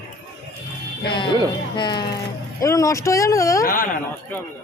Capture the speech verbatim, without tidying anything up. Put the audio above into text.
হ্যাঁ হ্যাঁ, এগুলো নষ্ট হয়ে যাবে না দাদা? না না, নষ্ট হবে।